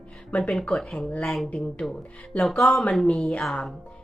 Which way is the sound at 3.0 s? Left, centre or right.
Centre.